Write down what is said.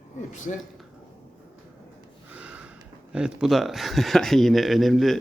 Hepsi. Evet, bu da yine önemli.